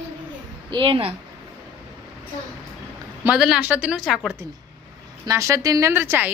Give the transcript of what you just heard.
ಏನು ಮೊದಲು ನಾಷ್ಟ ತಿನ್ನು, ಚಾ ಕೊಡ್ತೀನಿ. ನಾಷ್ಟ ತಿಂದೆ ಅಂದ್ರೆ ಚಾ.